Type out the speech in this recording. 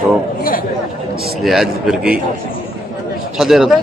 السليعة البرقي شحال دايرة؟